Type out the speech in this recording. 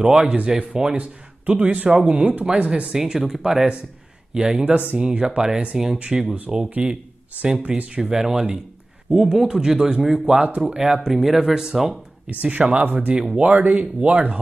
Androids e iPhones, tudo isso é algo muito mais recente do que parece, e ainda assim já parecem antigos ou que sempre estiveram ali. O Ubuntu de 2004 é a primeira versão e se chamava de Warty Warthog.